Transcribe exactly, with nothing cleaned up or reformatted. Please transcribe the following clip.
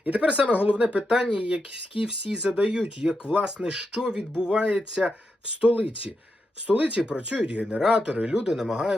І тепер саме головне питання, яке всі задають, як власне, що відбувається в столиці. В столиці працюють генератори, люди намагаються.